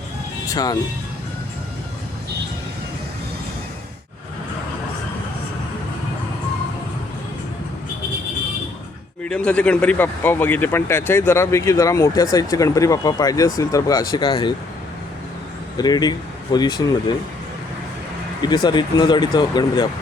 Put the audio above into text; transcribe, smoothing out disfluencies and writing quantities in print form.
छान. मीडियम साईजचे गणपती बाप्पा बघितले, पण त्याच्याही जरापैकी जरा मोठ्या साईजचे गणपती बाप्पा पाहिजे असतील तर बघा असे काय आहेत रेडी पोझिशनमध्ये. किती सार रत्न जडीचं गणपती बाप्पा.